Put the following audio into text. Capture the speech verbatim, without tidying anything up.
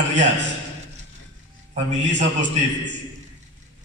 Καρδιάς. Θα μιλήσω από στήθους.